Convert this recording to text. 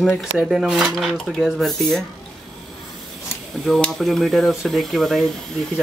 इसमें एक certain amount में दोस्तों गैस भरती है, जो वहाँ पे जो मीटर है उससे देख के बताइए, देखी।